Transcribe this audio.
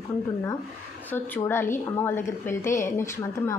అనుకుంటున్నా. సో చూడాలి, అమ్మ వాళ్ళ దగ్గరికి వెళ్తే నెక్స్ట్ మంత్ మా.